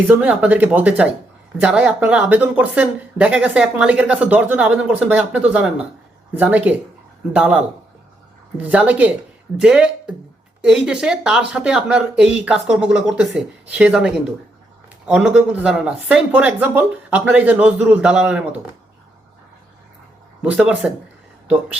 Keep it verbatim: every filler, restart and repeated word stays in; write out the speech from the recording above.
এই জন্যই আপনাদেরকে বলতে চাই, যারাই আপনারা আবেদন করছেন, দেখা গেছে এক মালিকের কাছে দশজন আবেদন করছেন, ভাই আপনি তো জানেন না, জানে কে? দালাল। জানে কে? যে এই দেশে তার সাথে আপনার এই কাজকর্মগুলো করতেছে সে জানে, কিন্তু অন্য কেউ কিন্তু জানে না। Same for example আপনার এই যে নজরুল দালালের মতো, বুঝতে পারছেন তো?